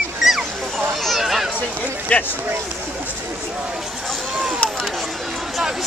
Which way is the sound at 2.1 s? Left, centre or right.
Left.